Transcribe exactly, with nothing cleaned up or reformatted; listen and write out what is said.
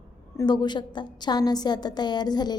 बघू शकता, छान असे आता तयार झालेले.